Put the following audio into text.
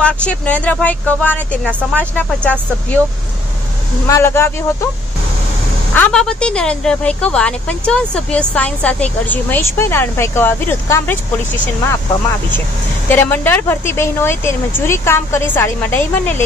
આક્ષેપ નરેન્દ્રભાઈ કવા અને તેમના સમાજના 50 સભ્યોમાં લગાવ્યો હતો. આ બાબતે નરેન્દ્રભાઈ કવા અને 55 સભ્યો સાઇન સાથે એક અરજી મહેશભાઈ નારાયણભાઈ કવા વિરુદ્ધ કામરેજ પોલીસ સ્ટેશનમાં આપવામાં આવી છે. ત્યારે મંડળ ભરતી બહેનોએ તેને મજૂરી કામ કરી સાડીમાં ડાયમંડને.